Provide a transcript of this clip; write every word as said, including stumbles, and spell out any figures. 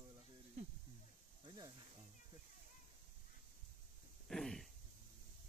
होला फेरि, होइन?